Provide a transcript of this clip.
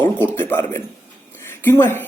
করতে পারবেন। কিংবা।